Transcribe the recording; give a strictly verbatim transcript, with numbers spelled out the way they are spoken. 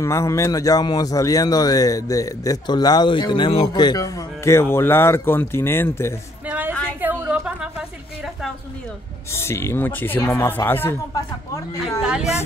Más o menos ya vamos saliendo de, de, de estos lados y tenemos que, que volar continentes. Me va a decir que Europa es más fácil que ir a Estados Unidos. Sí, muchísimo más fácil. Con pasaporte. A Italia.